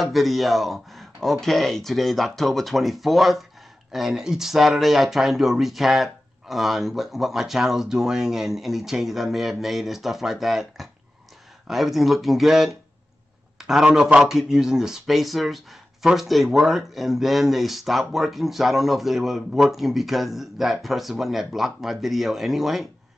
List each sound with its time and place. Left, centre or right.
0.0 s speech: centre